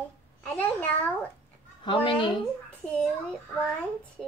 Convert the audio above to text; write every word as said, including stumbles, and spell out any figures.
I don't know. How many? One, two, one, two.